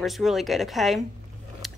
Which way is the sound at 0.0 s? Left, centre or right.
Centre.